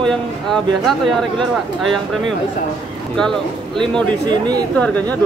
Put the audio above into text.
Yang biasa atau yang reguler, Pak? Yang premium? Kalau limo di sini itu harganya.